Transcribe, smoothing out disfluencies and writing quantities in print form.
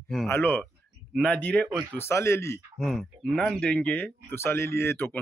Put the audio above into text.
Alors na durée oyo tosaleli na ndenge tosaleli ye.